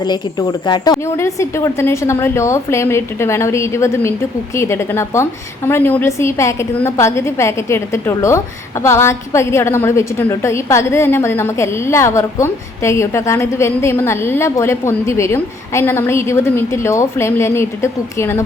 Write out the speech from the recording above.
അതിലേക്ക് ഇട്ട് കൊടുക്കുക കേട്ടോ. ന്യൂഡിൽസ് ഇട്ട് കൊടുത്തതിന് ശേഷം നമ്മൾ ലോ ഫ്ലെയിമിൽ ഇട്ടിട്ട് വേണം ഒരു 20 മിനിറ്റ് കുക്ക് ചെയ്തെടുക്കണം. അപ്പം നമ്മൾ ന്യൂഡിൽസ് ഈ പാക്കറ്റിൽ നിന്ന് പകുതി പാക്കറ്റ് എടുത്തിട്ടുള്ളൂ. അപ്പോൾ ബാക്കി പകുതി അവിടെ നമ്മൾ വെച്ചിട്ടുണ്ട് കേട്ടോ. ഈ പകുതി തന്നെ മതി നമുക്ക് എല്ലാവർക്കും തികയും കേട്ടോ. കാരണം ഇത് വെന്ത് കഴിയുമ്പോൾ നല്ല പോലെ പൊന്തി വരും. അതിനെ നമ്മൾ 20 മിനിറ്റ് ലോ ഫ്ലെയിമിൽ തന്നെ ഇട്ടിട്ട് കുക്ക് ചെയ്യണമെന്ന്.